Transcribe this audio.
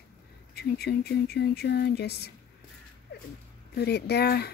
Chun chun chun chun chun. Just put it there.